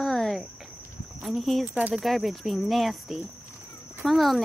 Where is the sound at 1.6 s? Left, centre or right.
Right.